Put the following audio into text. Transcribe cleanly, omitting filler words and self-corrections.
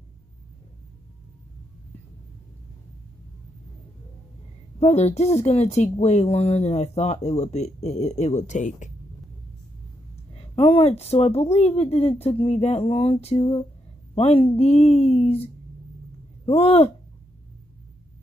Brother, this is gonna take way longer than I thought it would take. Alright, so I believe it didn't took me that long to find these. Ah!